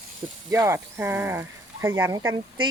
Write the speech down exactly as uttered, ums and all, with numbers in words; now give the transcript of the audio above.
สุดยอดค่ะ ขยันกันจริง